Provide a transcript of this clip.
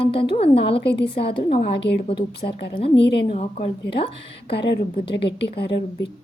ಅಂತಂದರೂ ಒಂದು 4-5 ದಿವಸ ಆದರೂ ನಾವು ಹಾಗೆ ಇಡ್ಬೋದು ಉಪ್ಸಾರು ಖಾರನ. ನೀರೇನು ಹಾಕ್ಕೊಳ್ದಿರ ಖಾರ ರುಬ್ಬಿದ್ರೆ, ಗಟ್ಟಿ ಖಾರ ರುಬ್ಬಿ.